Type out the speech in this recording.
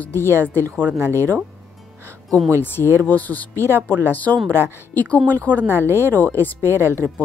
Días del jornalero? Como el ciervo suspira por la sombra y como el jornalero espera el reposo.